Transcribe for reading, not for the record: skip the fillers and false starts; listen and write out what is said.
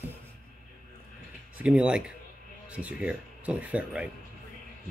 So give me a like since you're here. It's only fair, right?